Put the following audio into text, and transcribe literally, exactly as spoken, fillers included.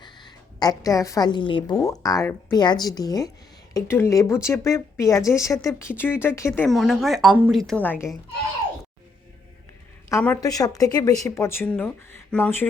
একটা ফালি লেবু আর পেঁয়াজ দিয়ে। একটু লেবু চেপে পেঁয়াজের সাথে খিচুড়িটা খেতে মনে হয় অমৃত লাগে। আমার তো সব থেকে বেশি পছন্দ মাংস।